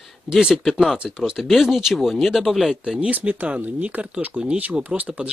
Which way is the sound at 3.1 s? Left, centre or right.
Right.